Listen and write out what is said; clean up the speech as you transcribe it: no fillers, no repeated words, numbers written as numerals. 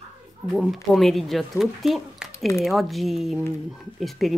Buon pomeriggio a tutti. E oggi esperimento.